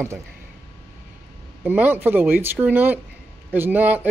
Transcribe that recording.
Something. The mount for the leadscrew nut is not a